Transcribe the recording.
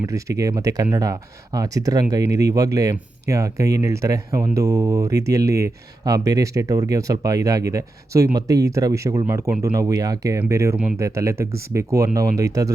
ಇಂಡಸ್ಟ್ರಿಗೆ ಮತ್ತು ಕನ್ನಡ ಚಿತ್ರರಂಗ ಏನಿದೆ ಇವಾಗಲೇ ಏನು ಹೇಳ್ತಾರೆ, ಒಂದು ರೀತಿಯಲ್ಲಿ ಬೇರೆ ಸ್ಟೇಟವ್ರಿಗೆ ಒಂದು ಸ್ವಲ್ಪ ಇದಾಗಿದೆ. ಸೊ ಮತ್ತು ಈ ಥರ ವಿಷಯಗಳು ಮಾಡಿಕೊಂಡು ನಾವು ಯಾಕೆ ಬೇರೆಯವ್ರ ಮುಂದೆ ತಲೆ ತಗ್ಗಿಸ್ಬೇಕು ಅನ್ನೋ ಒಂದು.